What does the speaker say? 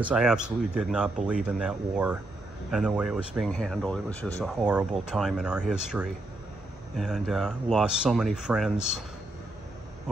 I absolutely did not believe in that war and the way it was being handled. It was just a horrible time in our history, and lost so many friends.